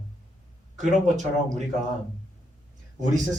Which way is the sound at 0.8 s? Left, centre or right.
Right.